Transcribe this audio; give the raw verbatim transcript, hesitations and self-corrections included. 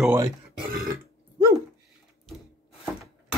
Woo!